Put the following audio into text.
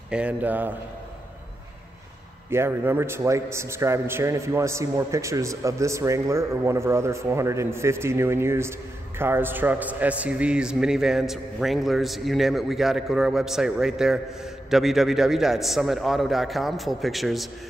And yeah, remember to like, subscribe, and share. And if you want to see more pictures of this Wrangler or one of our other 450 new and used cars, trucks, SUVs, minivans, Wranglers, you name it, we got it. Go to our website right there, www.summitauto.com. Full pictures